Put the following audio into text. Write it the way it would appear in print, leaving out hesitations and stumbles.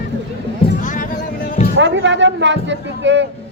অভিবাদন মঞ্চের দিকে।